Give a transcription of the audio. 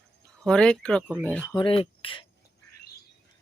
হরেক রকমের, হরেক।